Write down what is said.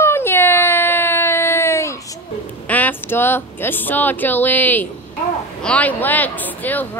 Onions! After the surgery, my leg still